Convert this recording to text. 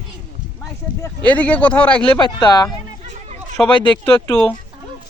এদিকে কোথাও রাখলে পারতা, সবাই দেখতো একটু।